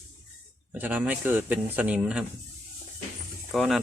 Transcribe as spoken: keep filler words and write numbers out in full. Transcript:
มันจะทำให้เกิดเป็นสนิมนะครับ ก็นาน